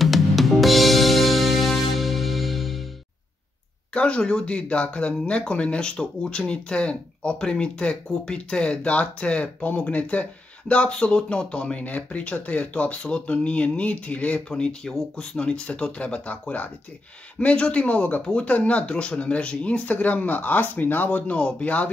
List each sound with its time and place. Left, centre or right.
0.0 s music: centre
3.9 s speech: left
14.5 s speech: centre; by 21.2 s left
21.3 s speech: left